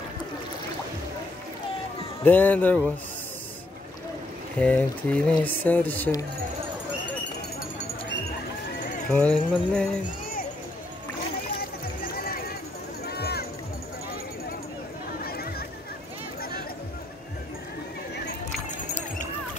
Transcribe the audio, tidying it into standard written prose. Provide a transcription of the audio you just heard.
Then there was emptiness of the chair, calling my name.